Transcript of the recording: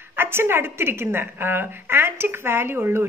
അച്ഛന്റെ അടുത്തിരിക്കുന്ന antique value ഉള്ള.